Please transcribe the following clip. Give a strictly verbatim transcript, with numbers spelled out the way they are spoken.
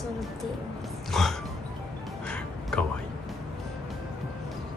思っています。かわいい。